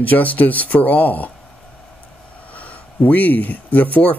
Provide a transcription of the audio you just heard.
Justice for all. We, the four